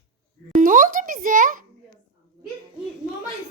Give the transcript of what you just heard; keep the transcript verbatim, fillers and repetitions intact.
Ne oldu bize? Biz normal.